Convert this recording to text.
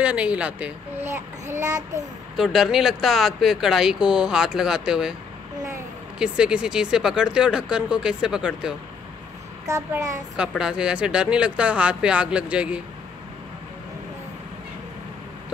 या नहीं हिलाते? हिलाते हैं। तो डर नहीं लगता आग पे कढ़ाई को हाथ लगाते हुए? नहीं। किससे, किसी चीज़ से पकड़ते हो ढक्कन को, किससे पकड़ते हो? कपड़ा से। कपड़ा से। ऐसे डर नहीं लगता हाथ पे आग लग जाएगी?